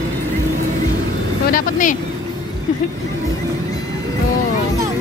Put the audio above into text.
Tuh dapet nih. Tuh.